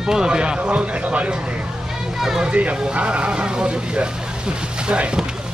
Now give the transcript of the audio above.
波就对啊。我这也无哈啦，哈我处理啊，对。